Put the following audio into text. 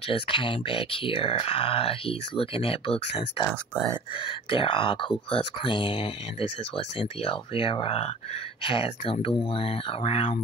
Just came back here. He's looking at books and stuff, but they're all Ku Klux Klan, and this is what Cynthia Overa has them doing around.